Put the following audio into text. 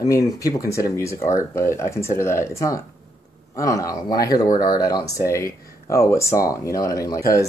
I mean, people consider music art, but I consider that it's not, I don't know. When I hear the word art, I don't say, oh, what song, you know what I mean? Like, because